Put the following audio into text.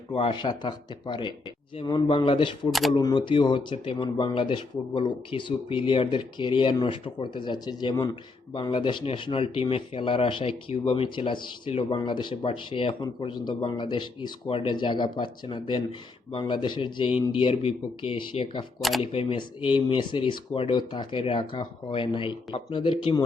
একটু আশা থাকতে পারে। যেমন বাংলাদেশ ফুটবল উন্নতিও হচ্ছে, তেমন বাংলাদেশ ফুটবল কিছু প্লেয়ারদের কেরিয়ার নষ্ট করতে যাচ্ছে। যেমন বাংলাদেশ ন্যাশনাল টিমে খেলার আশায় কিউবা মিচেল আসছিল বাংলাদেশে, বাট সে এখন পর্যন্ত বাংলাদেশ স্কোয়াডে জায়গা পাচ্ছে না। দেন বাংলাদেশের যে ইন্ডিয়ার বিপক্ষে Asia cup qualify match, এই ম্যাচের স্কোয়াডেও তাকে রাখা হয় নাই। আপনাদের কি মনে